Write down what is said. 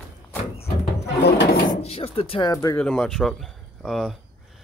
Bucket's just a tad bigger than my truck.